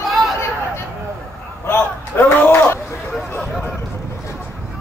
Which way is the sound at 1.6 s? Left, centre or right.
Left.